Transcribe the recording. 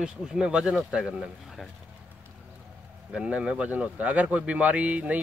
उसमें वजन होता है गन्ने में, गन्ने में वजन होता है। अगर कोई बीमारी नहीं।